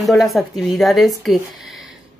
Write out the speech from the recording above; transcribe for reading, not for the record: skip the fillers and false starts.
Las actividades que